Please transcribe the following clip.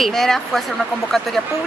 Primera fue hacer una convocatoria pública.